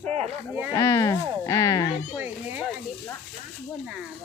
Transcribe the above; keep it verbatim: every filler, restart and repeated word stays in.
อ่าอ่า ข่อยแหน่อันนี้หัวหน้า